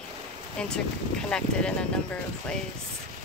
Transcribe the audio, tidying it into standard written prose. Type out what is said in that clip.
Interconnected in a number of ways.